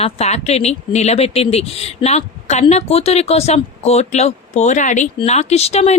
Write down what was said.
ఫ్యాక్టరీని నిలబెట్టింది. నా కన్న కూతురి కోసం కోర్టులో పోరాడి నాకిష్టమైన.